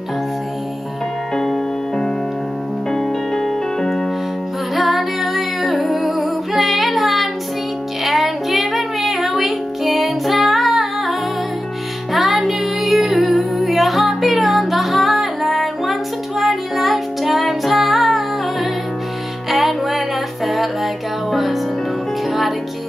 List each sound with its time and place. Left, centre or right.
1.3 s music: centre
4.7 s humming: centre
8.0 s music: centre